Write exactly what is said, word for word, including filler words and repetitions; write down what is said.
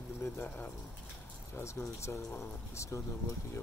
In the midnight hour, God's gonna turn around. It's gonna work in your